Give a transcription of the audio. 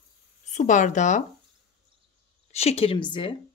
Su bardağı şekerimizi.